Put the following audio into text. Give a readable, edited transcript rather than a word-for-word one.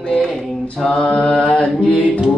名存于土。